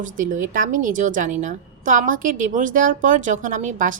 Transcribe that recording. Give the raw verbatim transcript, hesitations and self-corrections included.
দিল এটা আমি নিজেও জানি না। তো আমাকে ডিভোর্স দেওয়ার পর যখন আমি বাসায়